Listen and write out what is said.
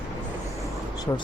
Short.